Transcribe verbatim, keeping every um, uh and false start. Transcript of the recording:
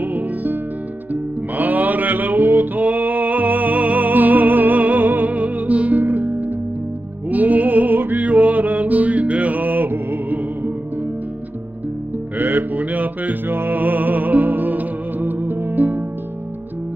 mare lăutar, cu vioara lui de aur te punea pe jar.